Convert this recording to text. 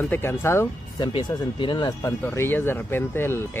Cansado, se empieza a sentir en las pantorrillas de repente el